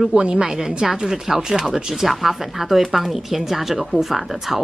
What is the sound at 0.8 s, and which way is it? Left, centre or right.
Speech, centre.